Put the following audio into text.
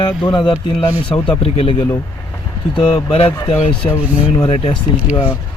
2003ला मी south आफ्रिकेला गेलो. तिथं बऱ्याच त्यावेळेसच्या नवीन व्हरायटी असतील किंवा.